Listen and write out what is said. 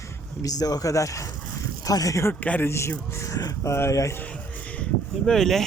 Bizde o kadar para yok kardeşim. Ay ay. Böyle.